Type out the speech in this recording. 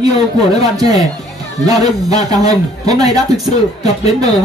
Yêu của đôi bạn trẻ Lò Đình và Cà Hồng hôm nay đã thực sự cập bến bờ.